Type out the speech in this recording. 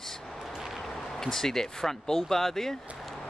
You can see that front bull bar there.